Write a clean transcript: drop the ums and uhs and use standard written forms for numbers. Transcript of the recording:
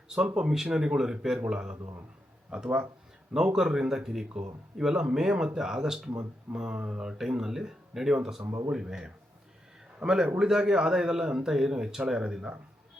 ಸ್ವಲ್ಪ ಮಿಷಿನರಿಗಳು ರಿಪೇರ್ಗಳಾಗೋದು ಅಥವಾ ನೌಕರರಿಂದ ಕಿರಿಕು, ಇವೆಲ್ಲ ಮೇ ಮತ್ತು ಆಗಸ್ಟ್ ಟೈಮ್ನಲ್ಲಿ ನಡೆಯುವಂಥ ಸಂಭವಗಳಿವೆ. ಆಮೇಲೆ ಉಳಿದಾಗೆ ಆದಾಯದಲ್ಲ ಅಂತ ಏನು ಹೆಚ್ಚಳ ಇರೋದಿಲ್ಲ.